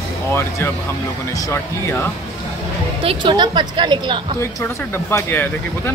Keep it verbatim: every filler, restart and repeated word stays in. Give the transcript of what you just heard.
और जब हम लोगों ने शॉट लिया तो एक छोटा तो, पचका निकला, तो एक छोटा सा डब्बा गया है। देखिए बोलते हैं।